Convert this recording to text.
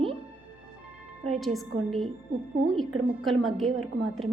Fry చేసుకోండి. ఉప్పు ఇక్కడ ముక్కలు మగ్గే వరకు మాత్రమే.